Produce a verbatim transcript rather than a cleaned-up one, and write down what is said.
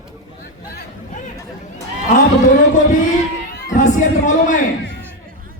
आप दोनों को भी खासियत मालूम है।